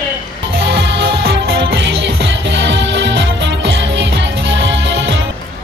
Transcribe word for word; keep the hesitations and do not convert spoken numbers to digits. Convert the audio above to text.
(no speech)